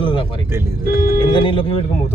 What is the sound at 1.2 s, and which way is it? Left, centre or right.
Speech, centre.